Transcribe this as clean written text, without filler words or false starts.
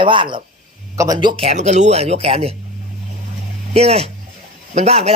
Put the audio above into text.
ว่างหรอกก็มันยกแขนมันก็รู้อ่ะยกแขนเนี่ย นี่ไง มันว่างไหม